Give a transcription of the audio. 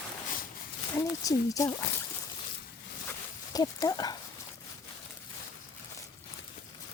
อันนี้จี่เจ้า เก็บเต๊อะ